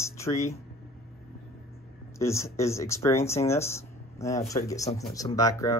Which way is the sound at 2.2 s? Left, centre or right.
Centre.